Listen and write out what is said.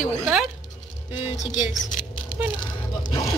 ¿Dibujar? Si quieres. Bueno.